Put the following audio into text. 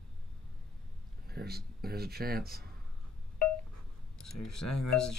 There's a chance. So you're saying there's a